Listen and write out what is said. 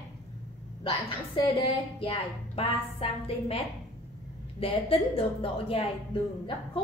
Đoạn thẳng CD dài 3 cm. Để tính được độ dài đường gấp khúc.